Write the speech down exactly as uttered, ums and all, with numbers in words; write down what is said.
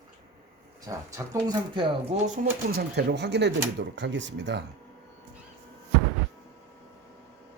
자, 작동 상태하고 소모품 상태를 확인해 드리도록 하겠습니다.